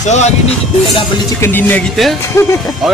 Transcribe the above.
So hari ni kita dah beli chicken dinner kita.